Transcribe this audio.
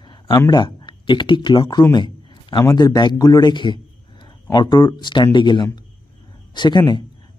আমরা একটি ক্লক রুমে আমাদের ব্যাগগুলো রেখে অটোর স্ট্যান্ডে গেলাম। সেখানে।